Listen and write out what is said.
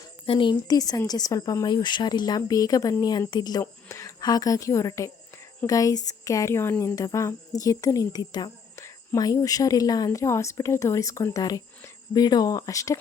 ನನ್ನ ಹೆಂಡ್ತಿ ಸಂಜೆ ಸ್ವಲ್ಪ ಮೈ ಹುಷಾರಿಲ್ಲ, ಬೇಗ ಬನ್ನಿ ಅಂತಿದ್ಲು, ಹಾಗಾಗಿ ಹೊರಟೆ. Guys, carry on ಎಂದವ ಎದ್ದು ನಿಂತಿದ್ದ. ಮೈ ಹುಷಾರಿಲ್ಲ ಅಂದರೆ ಹಾಸ್ಪಿಟಲ್ ತೋರಿಸ್ಕೊತಾರೆ ಬಿಡೋ, ಅಷ್ಟಕ್ಕೆ.